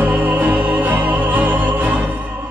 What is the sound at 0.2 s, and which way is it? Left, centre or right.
Music, right.